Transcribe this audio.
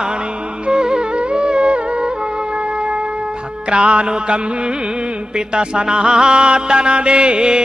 भक्रानुकम्पित सनातन।